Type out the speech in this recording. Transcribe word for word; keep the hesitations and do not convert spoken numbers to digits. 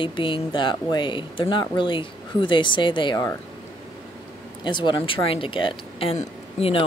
Being that way. They're not really who they say they are, is what I'm trying to get. And, you know,